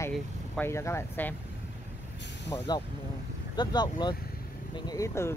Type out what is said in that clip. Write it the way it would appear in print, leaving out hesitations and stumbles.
Quay cho các bạn xem, mở rộng rất rộng luôn. Mình nghĩ từ.